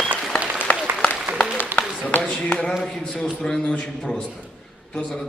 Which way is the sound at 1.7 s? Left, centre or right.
Left.